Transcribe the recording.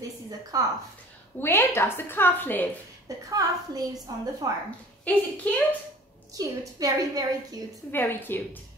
This is a calf. Where does the calf live? The calf lives on the farm. Is it cute? Cute, very, very cute. Very cute.